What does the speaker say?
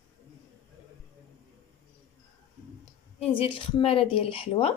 نزيد الخماره ديال الحلوة.